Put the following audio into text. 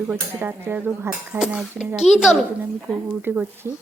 করছি। রাত্রে তো ভাত খায় না, এর জন্য কি জন্য আমি রুটি করছি।